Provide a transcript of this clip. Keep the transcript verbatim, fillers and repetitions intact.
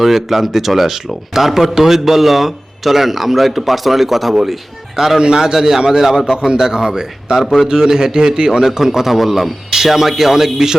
শরীরে ক্লান্তি চলে আসলো। তারপর তৌহিদ বলল, চলেন আমরা একটু পার্সোনালি কথা বলি, কারণ না জানি আমাদের আবার কখন দেখা হবে। তারপরে দুজনে হেঁটে হেঁটে অনেকক্ষণ কথা বললাম। সে আমাকে অনেক বিষয়।